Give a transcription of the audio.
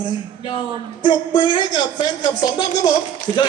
ยอม ปรบมือให้กับแฟนคลับสองด้อมครับผม สุดยอด